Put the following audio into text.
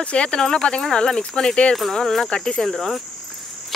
சேர்த்துனோன்னா பார்த்தீங்கன்னா நல்லா மிக்ஸ் பண்ணிகிட்டே இருக்கணும், இல்லைன்னா கட்டி சேர்ந்துடும்.